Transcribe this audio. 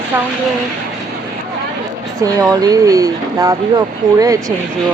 ဆောင်းတွင်းစင်ရော်လေးတွေလာပြီးတော့ခိုတဲ့အချိန်ဆို။